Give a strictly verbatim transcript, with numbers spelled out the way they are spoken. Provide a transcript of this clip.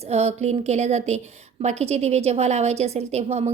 Clean केल्या जाते. बाकीचे दिवे जेव्हा लावायचे असेल तेव्हा मग.